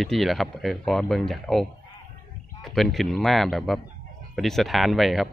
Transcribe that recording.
พิธีแล้วครับ เพราะว่าเบิ่งอยากเอาเพิ่นขึ้นมาแบบว่าประดิษฐานไว้ครับ